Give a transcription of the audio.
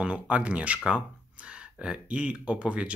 Agnieszka i opowiedziała.